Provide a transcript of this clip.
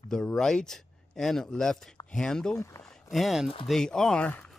the right and left handle, and they are